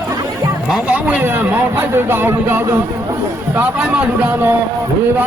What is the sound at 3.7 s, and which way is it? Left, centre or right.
Speech, centre.